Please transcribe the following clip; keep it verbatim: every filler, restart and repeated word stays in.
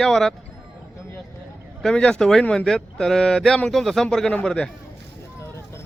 व्यवहारात कमी जास्त होईन म्हणतात. तर अं, द्या मग तुमचा संपर्क नंबर द्या.